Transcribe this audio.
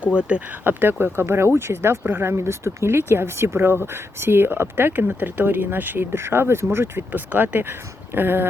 Аптеку, яка бере участь, да, в програмі "Доступні ліки", а всі аптеки на території нашої держави зможуть відпускати.